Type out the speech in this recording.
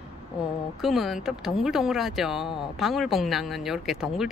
금은 또 동글동글하죠. 방울복랑은 이렇게 동글.